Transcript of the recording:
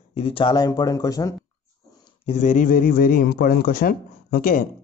ఇది చాలా important question. ఇది very very very important question. Okay.